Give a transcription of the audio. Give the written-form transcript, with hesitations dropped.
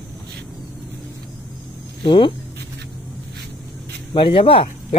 বাড়ি যাবা?